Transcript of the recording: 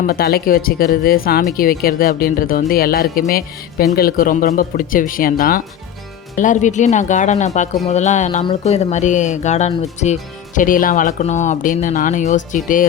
நம்ம தலைக்கு வச்சுக்கிறது, சாமிக்கு வைக்கிறது அப்படின்றது வந்து எல்லாருக்குமே பெண்களுக்கு ரொம்ப ரொம்ப பிடிச்ச விஷயந்தான். எல்லார் வீட்லேயும் நான் கார்டனை பார்க்கும் போதெல்லாம் நம்மளுக்கும் இது மாதிரி கார்டன் வச்சு செடியெல்லாம் வளர்க்கணும் அப்படின்னு நானும் யோசிச்சுட்டே.